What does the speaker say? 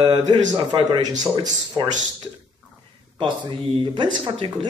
There is a vibration, so it's forced. But the place of articulation.